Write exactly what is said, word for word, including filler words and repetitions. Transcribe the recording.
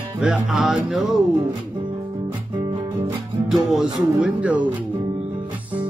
There are no doors or windows.